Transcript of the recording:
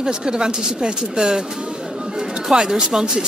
Of us could have anticipated quite the response.